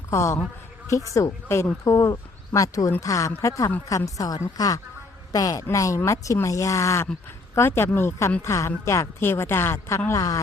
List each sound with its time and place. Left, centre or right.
0.1 s a man's voice: left
5.7 s speech: left
10.1 s speech: left